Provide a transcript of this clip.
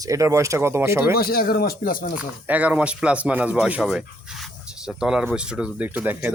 এটার বয়সটা কত মাস হবে? এটার বয়স 11 মাস প্লাস মাইনাস হবে। 11 মাস প্লাস মাইনাস বয়স হবে। আচ্ছা, তলার বৈশিষ্ট্যটা যদি একটু দেখাই।